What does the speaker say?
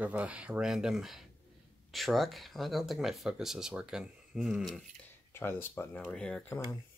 Of a random truck. I don't think my focus is working. Try this button over here. Come on.